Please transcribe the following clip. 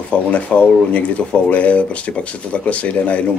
Faul, nefaul, někdy to faul je, prostě pak se to takhle sejde najednou.